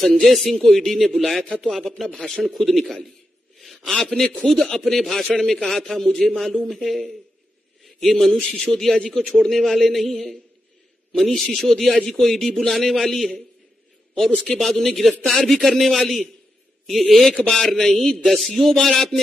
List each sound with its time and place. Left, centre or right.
0.2 s speech: centre
3.5 s a sound: centre
4.1 s speech: centre
4.4 s a man's voice: centre
11.7 s speech: centre